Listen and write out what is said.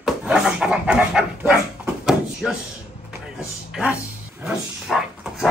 よし。よし。よし。